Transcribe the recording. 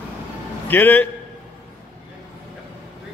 Get it?